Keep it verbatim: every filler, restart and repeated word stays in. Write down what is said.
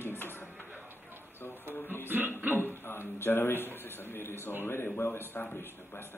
System. So for this code um, generation system, it is already well established in Western.